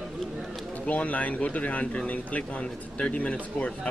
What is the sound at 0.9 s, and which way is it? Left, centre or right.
Speech, left.